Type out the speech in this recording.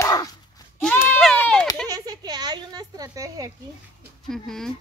Fíjense que hay una estrategia aquí.